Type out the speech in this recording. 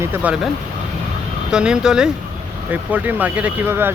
নিতে পারবেন। তো নিমতলী এই পোলট্রি মার্কেটে কীভাবে